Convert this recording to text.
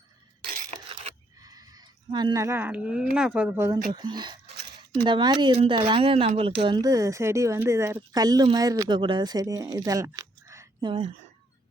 மண்ணெல்லாம் நல்லா பொது பொதுன்னு இருக்குங்க. இந்த மாதிரி இருந்தால் தாங்க நம்மளுக்கு வந்து செடி வந்து இதாக இருக்கும். கல் மாதிரி இருக்கக்கூடாது செடி இதெல்லாம். இங்க பாருங்க.